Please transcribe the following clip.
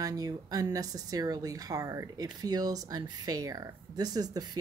On you unnecessarily hard. It feels unfair. This is the